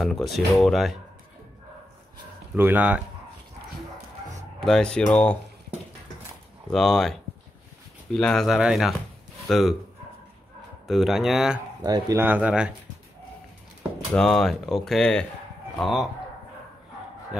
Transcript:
Phần của siro đây. Lùi lại. Đây siro. Rồi. Pila ra đây nào. Từ từ đã nhá. Đây pila ra đây. Rồi, ok. Đó.